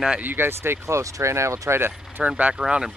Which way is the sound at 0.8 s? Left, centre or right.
Right.